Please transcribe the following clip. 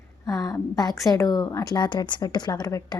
Back side అట్లా threads పెట్టి flower పెట్టాను.